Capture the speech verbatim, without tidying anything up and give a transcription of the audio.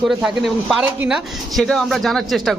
করে থাকেন এবং পারে কিনা সেটাও আমরা জানার চেষ্টা।